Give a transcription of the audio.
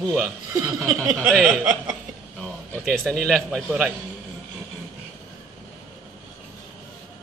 Ah. Hey. Oh, Okay, Stanley left, Viper right.